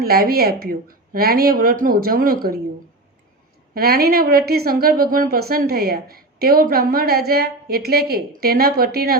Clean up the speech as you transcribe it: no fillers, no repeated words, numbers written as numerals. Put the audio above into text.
લાવી આપ્યું. રાણીએ વ્રતનું ઉજવણું કર્યું. રાણીના વ્રતથી શંકર ભગવાન પ્રસન્ન થયા. તેઓ બ્રાહ્મણ રાજા એટલે કે તેના પતિના.